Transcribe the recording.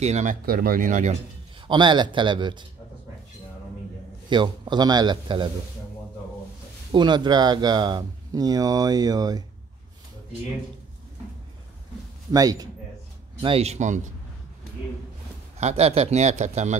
Kéne megkörmölni nagyon. A mellette levőt. Hát azt megcsinálom mindjárt. Jó, az a mellette levő. Una drágám. Jaj, jaj. A tiéd? Melyik? Ez. Ne is mondd. Tiéd? Hát etetni etetem meg.